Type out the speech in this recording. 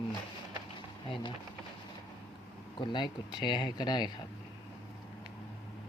ให้นะ กดไลค์กดแชร์ให้ก็ได้ครับ